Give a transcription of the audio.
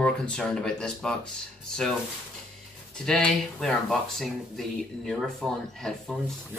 More concerned about this box. So today we are unboxing the Nurofon headphones.